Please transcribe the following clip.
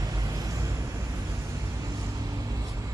(no speech)